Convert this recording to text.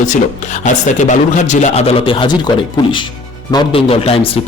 ছিল। আজ তাকে বালুরঘাট জেলা আদালতে হাজির করে police. North Bengal Times.